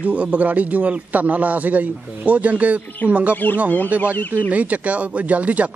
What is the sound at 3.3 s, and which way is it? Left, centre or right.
Speech, left.